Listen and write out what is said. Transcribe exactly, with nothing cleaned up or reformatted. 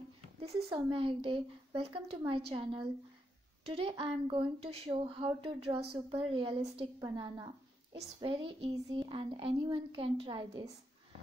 This is Sowmya Hegde. Welcome to my channel. Today I am going to show how to draw super realistic banana. It's very easy and anyone can try this.